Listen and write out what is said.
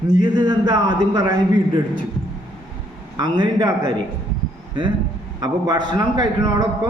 നീ ഇത് എന്താ ആദ്യം പറയാൻ വീണ്ടും അടിച്ചു. അങ്ങനെയുണ്ട് ആൾക്കാർ. അപ്പോൾ ഭക്ഷണം കഴിക്കണോടൊപ്പം.